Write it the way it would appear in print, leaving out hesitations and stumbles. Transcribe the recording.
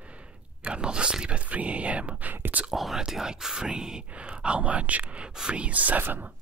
You're not asleep at 3 a.m. It's already like 3. How much? 3 7.